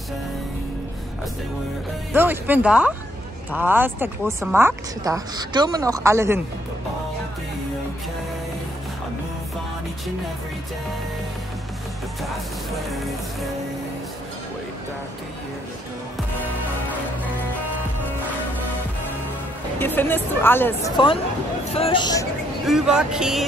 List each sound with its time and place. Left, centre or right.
2.1 s speech: centre
12.2 s music: centre
19.8 s speech: centre
22.7 s music: centre